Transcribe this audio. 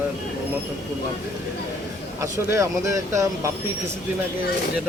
মতন করলাম। আসলে আমাদের একটা বাপ্পি কিছুদিন আগে যেটা।